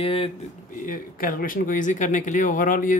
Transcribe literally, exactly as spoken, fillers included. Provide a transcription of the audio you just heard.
ये, ये कैलकुलेशन को इजी करने के लिए ओवरऑल ये।